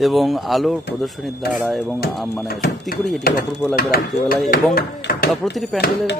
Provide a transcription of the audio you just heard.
এবং আলোর প্রদর্শনীর দ্বারা এবং মানে সত্যি করেই এটিকে অপূর্ব লাগবে রাত্রিবেলায়। এবং প্রতিটি প্যান্ডেলের।